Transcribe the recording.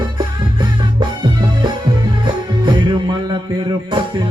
Tirumala Tirupati.